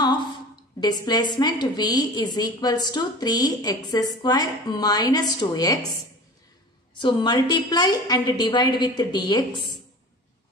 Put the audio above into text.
Of displacement v is equals to 3x square minus 2x. So multiply and divide with dx.